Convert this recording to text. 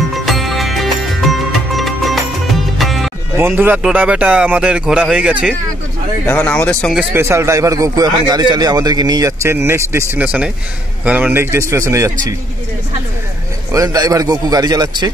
বন্ধুরা, ডোডাবেটা আমাদের ঘোরা হয়ে গেছে। এখন আমাদের সঙ্গে স্পেশাল ড্রাইভার গোকু এখন গাড়ি চালিয়ে আমাদেরকে নিয়ে যাচ্ছে নেক্সট ডেস্টিনেশনে। এখন আমরা নেক্সট ডেস্টিনেশনে যাচ্ছি। ড্রাইভার গোকু গাড়ি চালাচ্ছে।